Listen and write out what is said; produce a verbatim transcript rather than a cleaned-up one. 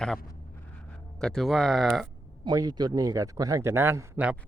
นะครับ ก็ถือว่ามาอยู่จุดนี้ก็ค่อนข้างจะนานนะครับ